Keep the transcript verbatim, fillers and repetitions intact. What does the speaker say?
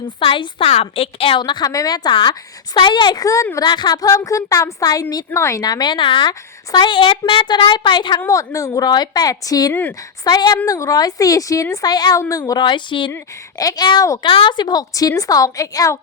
ไซส์ สาม เอ็กซ์ แอล นะคะแม่แม่ๆจ๋าไซส์ใหญ่ขึ้นราคาเพิ่มขึ้นตามไซส์นิดหน่อยนะแม่นะ ไซส์ S แม่จะได้ไปทั้งหมด หนึ่งร้อยแปด ชิ้น ไซส์ M หนึ่งร้อยสี่ ชิ้น ไซส์ L หนึ่งร้อย ชิ้น XL เก้าสิบหก ชิ้น สอง เอ็กซ์ แอล